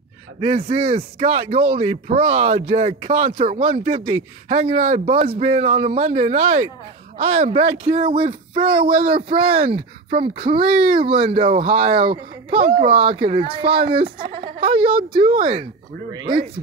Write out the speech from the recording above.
This is Scott Goldie Project Concert 150, hanging out at Buzzbin on a Monday night. I am back here with Fairweather Friend from Cleveland, Ohio. Punk rock at its finest. How y'all doing? We're doing great. It's